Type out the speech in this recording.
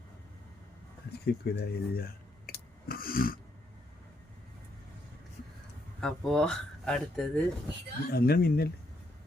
കേൾക്കൂല, ഇല്ല. അപ്പോ അടുത്തത്. അങ്ങനെ മിന്നല്ലേ.